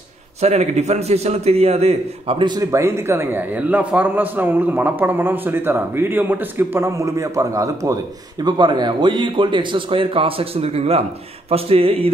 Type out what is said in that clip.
Sir எனக்கு டிஃபரன்சியேஷன்ல தெரியாது அப்படின்னு சொல்லி பயந்துக்காதீங்க. எல்லா ஃபார்முலாஸ் நான் உங்களுக்கு மனப்பாடம் பண்ணாமல் சொல்லித்தரேன். வீடியோ மட்டும் ஸ்கிப் பண்ணாமல் முழுமையாக பாருங்க, அது போதும். இப்போ பாருங்க, y equal to x square cos x இருக்குங்களா? ஃபர்ஸ்ட் இது.